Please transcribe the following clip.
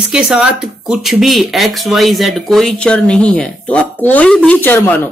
इसके साथ कुछ भी x Y Z कोई चर नहीं है, तो आप कोई भी चर मानो।